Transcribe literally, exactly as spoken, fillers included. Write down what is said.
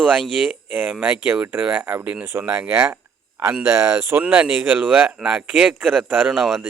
வாங்கி மேய்க்க விட்டுருவேன் அப்படின்னு சொன்னாங்க. அந்த சொன்ன நிகழ்வை நான் கேட்குற தருணம் வந்து.